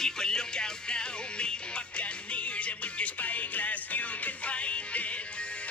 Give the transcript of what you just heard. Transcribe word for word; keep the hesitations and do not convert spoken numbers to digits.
Well, look out now, me Buccaneers, and with your spyglass you can find it.